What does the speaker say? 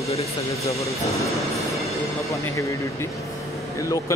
वगैरे सगळे जबरदस्त, पूर्णपणे हेवी ड्युटी. हे लोकल.